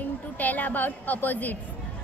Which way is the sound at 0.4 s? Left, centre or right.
Left.